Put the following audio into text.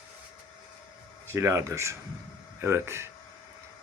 Ciladır. Evet.